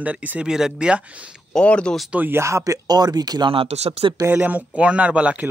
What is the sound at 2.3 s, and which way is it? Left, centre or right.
Speech, right.